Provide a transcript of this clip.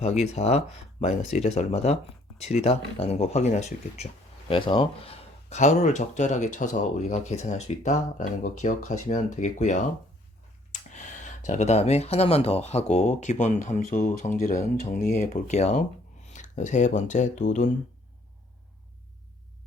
곱하기 4 마이너스 1에서 얼마다? 7이다 라는 거 확인할 수 있겠죠. 그래서 가로를 적절하게 쳐서 우리가 계산할 수 있다 라는 거 기억하시면 되겠고요. 자, 그 다음에 하나만 더 하고 기본 함수 성질은 정리해 볼게요. 세 번째 두둔.